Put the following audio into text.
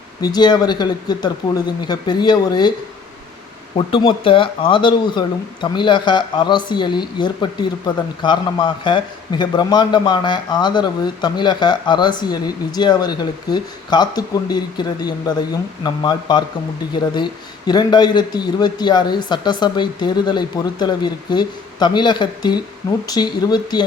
விஜய் அவர்களுக்கு தற்பொழுது மிகப்பெரிய ஒரு ஒட்டுமொத்த ஆதரவுகளும் தமிழக அரசியலில் ஏற்பட்டிருப்பதன் காரணமாக மிக பிரம்மாண்டமான ஆதரவு தமிழக அரசியலில் விஜய் அவர்களுக்கு காத்து கொண்டிருக்கிறது என்பதையும் நம்மால் பார்க்க முடிகிறது. 2026 சட்டசபை தேர்தலை பொறுத்தளவிற்கு தமிழகத்தில் 125.